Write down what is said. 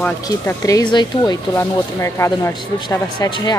Aqui tá 3,88, lá no outro mercado, no Hortifruti, tava R$ 7.